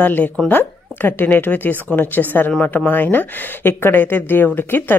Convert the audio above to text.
లేకుండా కట్టినటివి తీసుకొని వచ్చేసారనమాట మా ఆయన. ఇక్కడైతే దేవుడికి.